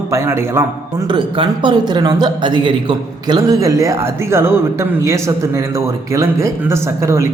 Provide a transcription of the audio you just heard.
பயனடையலாம். ஒன்று, கண் பார்வை திறன் வந்து அதிகரிக்கும். கிழங்குகள்லேயே அதிக அளவு விட்டமின் ஏ சத்து நிறைந்த ஒரு கிழங்கு இந்த சக்கரவள்ளி.